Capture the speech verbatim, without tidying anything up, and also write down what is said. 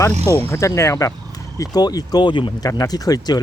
บ้านโป่งเขาจะแนวแบบ eco eco อยู่เหมือนกันนะที่เคยเจอ